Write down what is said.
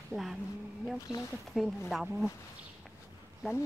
Làm giống mấy cái phim hành động đánh.